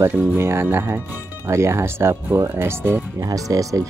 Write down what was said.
में आना है और यहाँ से आपको ऐसे, यहाँ से ऐसे।